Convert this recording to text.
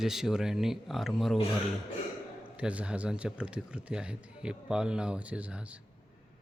जे शिवरायांनी आरमार उभारलं त्या जहाजांच्या प्रतिकृती आहेत. हे पाल नावाचे जहाज.